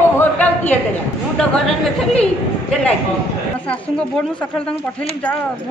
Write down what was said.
Vote କିଏ ଦେଲା? ମୁଁ ତ ଘରେ ନଥିଲି, ଦେଲା କିଏ? ଶାଶୁଙ୍କ ଭୋଟ ମୁଁ ସକାଳୁ ତାଙ୍କୁ ପଠେଇଲି, ଯାଅ।